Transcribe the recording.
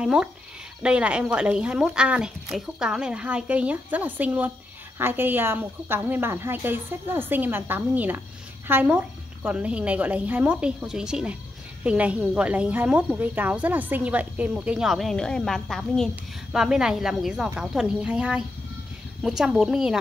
21. Đây là em gọi là hình 21A này. Cái khúc cáo này là hai cây nhá, rất là xinh luôn. Hai cây, một khúc cáo nguyên bản, hai cây xếp rất là xinh, em bán 80.000 ạ. 21, còn hình này gọi là hình 21 đi cô chú anh chị này. Hình này hình gọi là hình 21, một cây cáo rất là xinh như vậy. Một cây nhỏ bên này nữa em bán 80.000. Và bên này là một cái giò cáo thuần hình 22, 140.000 ạ.